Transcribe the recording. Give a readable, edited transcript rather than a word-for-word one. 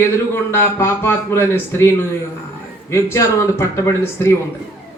ఎదురుగుండా పాపాత్ములైన స్త్రీని, వ్యభిచారం అందు పట్టబడిన స్త్రీ ఉంది.